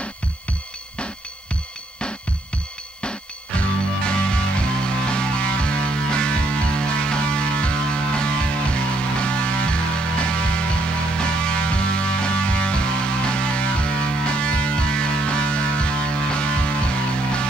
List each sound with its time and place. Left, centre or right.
3.0 s music: left